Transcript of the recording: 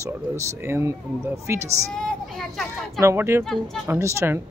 Disorders in the fetus. Now, what you have to understand